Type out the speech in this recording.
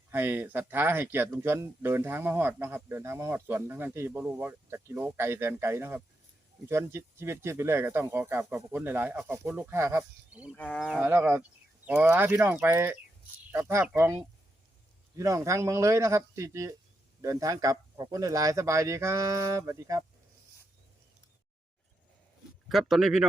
ให้ศรัทธาให้เกียรติลุงชวนเดินทางมาฮอดนะครับ เดินทางมาฮอดสวนทั้งๆที่บ่รู้ว่าจากกิโลไกลแสนไกลนะครับ ลุงชวนชีวิตคิดไปเรื่อยก็ต้องขอกราบขอบพระคุณหลายๆเอาขอบคุณลูกค้าครับ ขอบคุณครับ แล้วก็ขอลาพี่น้องไป กับภาพของ พี่น้องทางเมืองเลยนะครับ ที่เดินทางกลับขอบคุณหลายๆสบายดีครับสวัสดีครับ ครับตอนนี้พี่น้อง